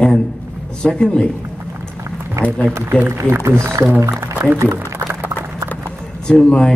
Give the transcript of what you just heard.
And secondly, I'd like to dedicate this, thank you, to my